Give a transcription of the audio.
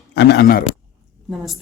ఆమె అన్నారు. నమస్తే.